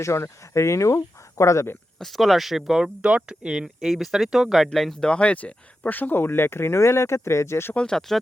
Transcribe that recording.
Renew করা যাবে। scholarship.gov.in এই বিস্তারিত গাইডলাইন্স দেওয়া হয়েছে। প্রসঙ্গ উল্লেখ, রিনিউয়ালের ক্ষেত্রে যে সকল ছাত্রছাত্রী।